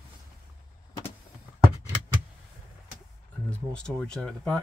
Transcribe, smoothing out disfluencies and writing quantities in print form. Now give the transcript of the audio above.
And there's more storage there at the back.